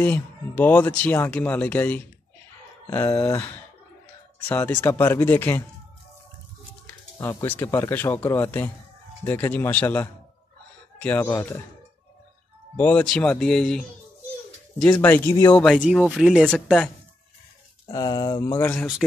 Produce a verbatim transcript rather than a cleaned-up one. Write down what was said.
बहुत अच्छी आँख की मालिक है जी। आ, साथ इसका पर भी देखें, आपको इसके पर का शौक़ करवाते हैं। देखें जी माशाल्लाह क्या बात है, बहुत अच्छी मादी है जी। जिस भाई की भी हो भाई जी वो फ्री ले सकता है, आ, मगर उसके।